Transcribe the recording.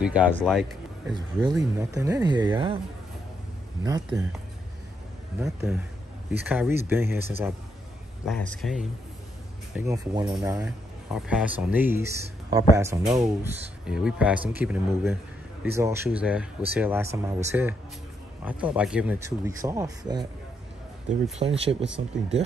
You guys like? There's really nothing in here, y'all. Nothing. Nothing. These Kyrie's been here since I last came. They going for 109. Hard pass on these. Hard pass on those. Yeah, we passed them, keeping it moving. These are all shoes that was here last time I was here. I thought by giving it 2 weeks off that they replenish it with something different.